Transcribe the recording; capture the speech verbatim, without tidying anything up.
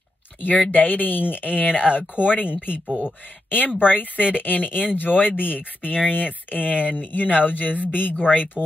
you're dating and uh, courting people. Embrace it and enjoy the experience and, you know, just be grateful.